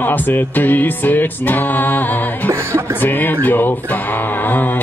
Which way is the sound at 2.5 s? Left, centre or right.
Right.